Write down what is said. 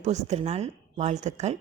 பூச திருநாள் வாழ்த்துக்கள்.